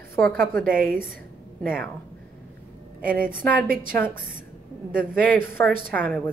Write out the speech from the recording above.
for a couple of days now, and it's not big chunks. The very first time it was